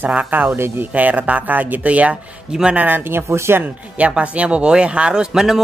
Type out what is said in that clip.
Serakah, udah kayak retaka gitu ya. Gimana nantinya fusion? Yang pastinya Boboiboy harus menemukan.